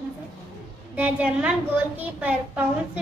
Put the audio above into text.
The German goalkeeper pounced.